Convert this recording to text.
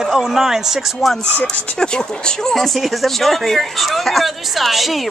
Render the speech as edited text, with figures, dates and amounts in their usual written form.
509-6162. And he is a very Show him your other side. She.